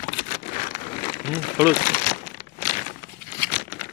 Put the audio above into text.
हळूच.